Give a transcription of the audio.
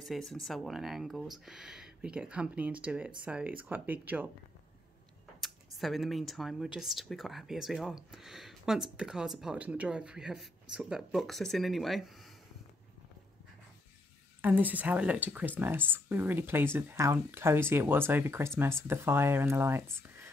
And so on and angles. We get a company in to do it, so it's quite a big job. So in the meantime, we're quite happy as we are. Once the cars are parked in the drive, we have sort of that blocks us in anyway. And this is how it looked at Christmas. We were really pleased with how cosy it was over Christmas with the fire and the lights.